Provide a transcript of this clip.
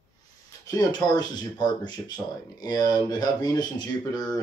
So, you know, Taurus is your partnership sign, and to have Venus and Jupiter